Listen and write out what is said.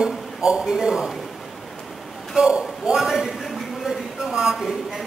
Of Indian market. So, what's the difference between the digital marketing and